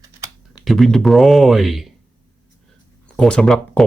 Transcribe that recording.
เควินเดบรอย ก็สำหรับก